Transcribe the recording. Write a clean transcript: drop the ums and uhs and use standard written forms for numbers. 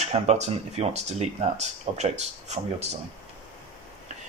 Can button if you want to delete that object from your design.